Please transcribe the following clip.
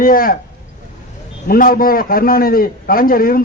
முன்னாள் முதல்வர் கருணாநிதி கலைஞர்.